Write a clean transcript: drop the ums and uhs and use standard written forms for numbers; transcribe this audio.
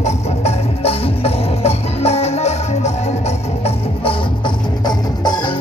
(no speech)